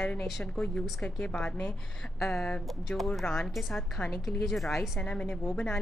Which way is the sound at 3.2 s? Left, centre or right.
Centre.